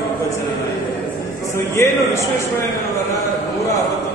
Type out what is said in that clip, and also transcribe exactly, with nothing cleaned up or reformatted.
So ಏನು ವಿಶ್ವೇಶ್ವರಯ್ಯನವರ ನೂರ ಅರವತ್ತೊಂದು.